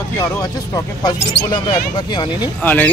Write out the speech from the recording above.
পাখি আরো আছে স্টকে, ফার্স্ট উইক বলে আমরা এত পাখি আনিনি। আনেনি।